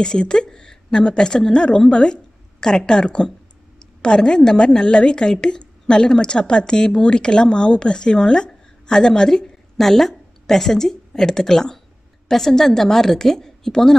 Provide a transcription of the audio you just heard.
சேர்த்து நம்ம பிசைஞ்சோன்னா ரொம்பவே கரெக்டாக இருக்கும். பாருங்கள், இந்த மாதிரி நல்லாவே கைட்டு நல்லா நம்ம சப்பாத்தி பூரிக்கெல்லாம் மாவு பிசைவோம்ல, அதை மாதிரி நல்லா பிசைஞ்சு எடுத்துக்கலாம். பிசைஞ்சால் இந்த மாதிரி இருக்குது. இப்போ வந்து